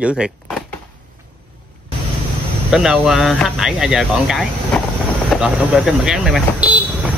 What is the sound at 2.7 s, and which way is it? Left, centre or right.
Speech, centre.